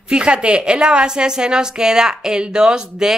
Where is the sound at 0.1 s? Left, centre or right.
Right.